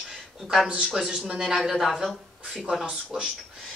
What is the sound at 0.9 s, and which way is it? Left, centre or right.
Speech, centre.